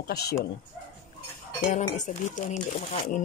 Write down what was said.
Okasyon. Kaya lang isa dito hindi kumakain.